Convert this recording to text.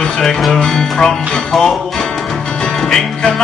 Protect them from the cold. In